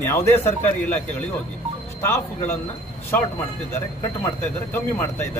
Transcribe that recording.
ಯಾವುದೇ ಸರ್ಕಾರಿ ಇಲಾಖೆಗಳಿಗೆ ಹೋಗಿ ಸ್ಟಾಫ್ಗಳನ್ನು ಶಾರ್ಟ್ ಮಾಡ್ತಿದ್ದಾರೆ, ಕಟ್ ಮಾಡ್ತಾ ಇದ್ದಾರೆ, ಕಮ್ಮಿ ಮಾಡ್ತಾ ಇದ್ದಾರೆ.